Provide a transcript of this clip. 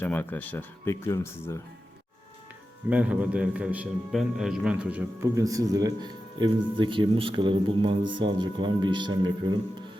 Arkadaşlar. Bekliyorum sizleri. Merhaba değerli kardeşlerim. Ben Ercüment Hoca. Bugün sizlere evinizdeki muskaları bulmanızı sağlayacak olan bir işlem yapıyorum.